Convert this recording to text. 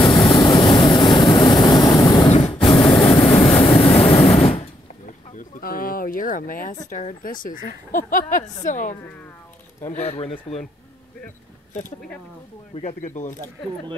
There's the tree. Oh, you're a master. This is awesome. I'm glad we're in this balloon. Yep. We have the cool balloon. We got the good balloon. Got the cool balloon.